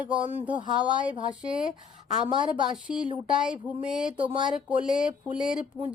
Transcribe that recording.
গন্ধ হাওয়ায় ভাসে, আমার বাঁশি লুটায় ভূমে, তোমার কোলে ফুলের পুঁজি।